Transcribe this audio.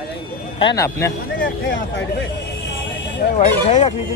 है ना अपने।